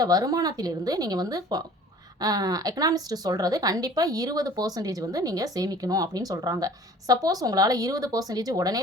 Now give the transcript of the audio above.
வருமானத்திலிருந்து நீங்கள் வந்து எக்கனாமிஸ்ட் சொல்கிறது கண்டிப்பாக 20% வந்து நீங்கள் சேமிக்கணும் அப்படின்னு சொல்கிறாங்க. சப்போஸ் உங்களால் 20% உடனே.